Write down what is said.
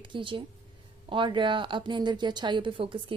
कीजिए और अपने अंदर की अच्छाइयों पे फोकस कीजिए।